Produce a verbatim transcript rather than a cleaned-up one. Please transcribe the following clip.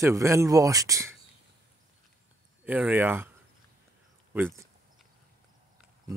It's a well-washed area with